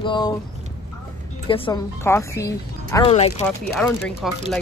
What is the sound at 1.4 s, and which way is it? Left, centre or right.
A woman's voice, centre.